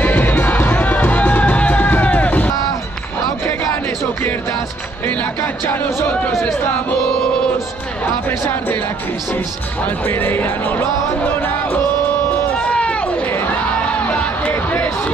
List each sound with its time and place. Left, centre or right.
0.0 s music: left
5.0 s music: left
8.0 s music: left
9.8 s music: left
12.5 s run: centre
14.0 s music: centre